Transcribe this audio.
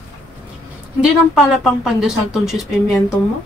Hindi lang pala pang pandesal tong cheese pimiento mo.